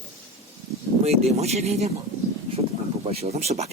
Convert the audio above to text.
Ми йдемо чи не йдемо? Що ти там побачила? Там собаки.